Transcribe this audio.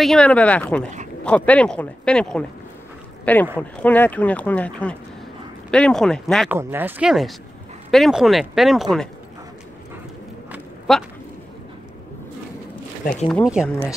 بگی منو ببر خونه. خب بریم خونه، بریم خونه، بریم خونه. خونه تونه، خونه تونه. بریم خونه. نکن نسکنش. بریم خونه، بریم خونه. با مگه نمی‌گم.